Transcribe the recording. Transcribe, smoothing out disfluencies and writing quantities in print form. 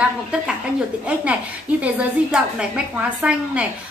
Bao gồm tất cả các nhiều tiện ích này như Thế Giới Di Động này, Bách Hóa Xanh này.